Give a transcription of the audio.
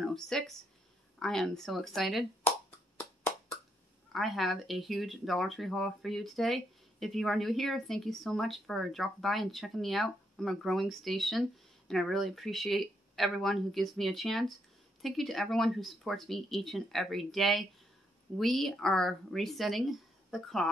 6. I am so excited. I have a huge Dollar Tree haul for you today. If you are new here, thank you so much for dropping by and checking me out. I'm a growing station, and I really appreciate everyone who gives me a chance. Thank you to everyone who supports me each and every day. We are resetting the clock.